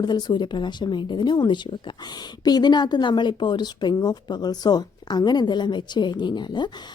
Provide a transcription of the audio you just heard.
കൂടുതൽ സൂര്യപ്രകാശം വേണ്ടതിനെ ഒന്നിച്ച് വെക്കുക. ഇപ്പോൾ ഇതിനകത്ത് നമ്മളിപ്പോൾ ഒരു സ്ട്രിങ് ഓഫ് പേൾസോ അങ്ങനെ എന്തെല്ലാം വെച്ച് കഴിഞ്ഞ് കഴിഞ്ഞാൽ